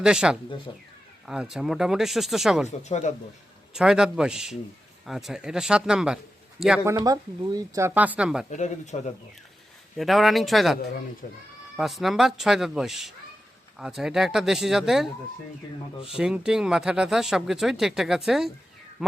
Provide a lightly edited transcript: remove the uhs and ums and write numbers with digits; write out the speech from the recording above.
দেশাল। দেশাল। আচ্ছা, মোটামুটি সুস্থ সবল। তো 6 দাঁত বয়স। 6 দাঁত বয়স। আচ্ছা, এটা 7 নাম্বার। ইয়া, কয় নাম্বার? 2, 4, 5 নাম্বার। এটা কিন্তু 6 দাঁত বয়স। এটাও রানিং 6 দাঁত। রানিং 6 দাঁত। 5 নাম্বার, 6 দাঁত বয়স। আচ্ছা, এটা একটা দেশি জাতের। শিং টিং মাথা। শিং টিং মাথা টাথা সব কিছুই ঠিকঠাক আছে।